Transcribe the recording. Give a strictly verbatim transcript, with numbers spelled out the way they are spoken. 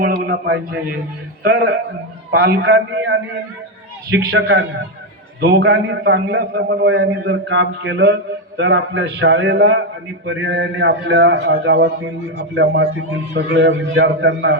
वळवला पाहिजे. तर पालकांनी आणि शिक्षकांनी दोघांनी चांगल्या समन्वयाने जर काम केलं तर आपल्या शाळेला आणि पर्यायाने आपल्या गावातील, आपल्या मातीतील सगळ्या विद्यार्थ्यांना.